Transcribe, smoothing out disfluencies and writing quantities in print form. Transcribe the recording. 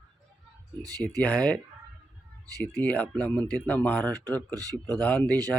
शेती आहे, शेती आपला म्हणतात ना, महाराष्ट्र कृषीप्रधान देश आहे.